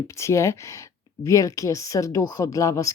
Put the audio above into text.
Wielkie serducho dla Was.